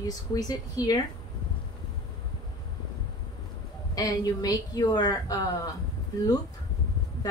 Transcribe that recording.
You squeeze it here and you make your loop.